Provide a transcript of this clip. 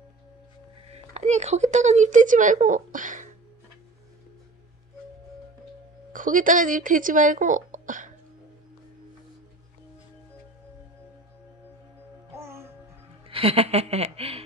아니, 거기다가 입 대지 말고. 거기다가 입 대지 말고.